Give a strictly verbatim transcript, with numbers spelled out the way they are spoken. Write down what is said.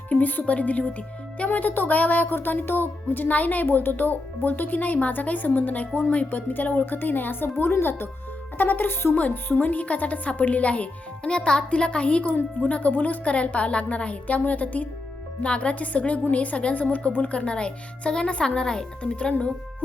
की मी सुपारी दिली होती. त्यामुळे तर तो गयावया करतो आणि तो म्हणजे नाही नाही बोलतो. तो बोलतो की नाही, माझा काही संबंध नाही, कोण महिपत, मी त्याला ओळखतही नाही, असं बोलून जातो. आता मात्र सुमन सुमन ही कचाट्यात सापडलेली आहे आणि आता तिला काहीही करून गुन्हा कबूलच करायला पा लागणार आहे. त्यामुळे आता ती नागराजचे सगळे गुन्हे सगळ्यांसमोर कबूल करणार आहे, सगळ्यांना सांगणार आहे. आता मित्रांनो.